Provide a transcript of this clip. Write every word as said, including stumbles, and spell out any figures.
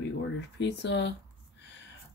We ordered pizza.